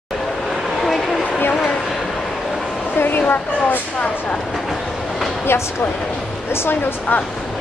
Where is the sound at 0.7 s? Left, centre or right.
Centre.